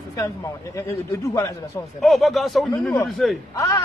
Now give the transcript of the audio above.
Sika mfama edu hɔ na sɛ bɛsɔ nsɛm. Oh, bɔga sɛ wonyimi ni bi sɛ. Ah.